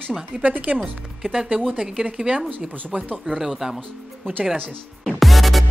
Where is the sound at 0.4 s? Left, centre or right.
Right.